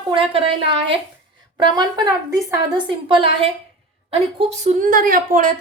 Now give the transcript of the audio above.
पोळ्या करायला आहे. प्रमाण पण अगदी साधं सिंपल आहे आणि खूप सुंदर या पोळ्या.